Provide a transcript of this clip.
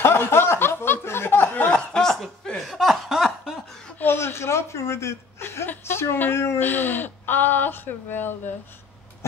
Een foto met de beurs, dat is toch vet? Wat een grap, jongen, dit. Jongen, jongen, jongen. Ah, geweldig.